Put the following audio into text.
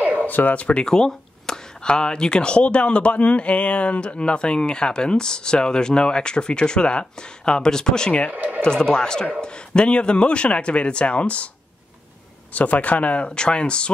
So that's pretty cool. You can hold down the button and nothing happens, so there's no extra features for that. But just pushing it does the blaster. Then you have the motion activated sounds. So if I kind of try and swing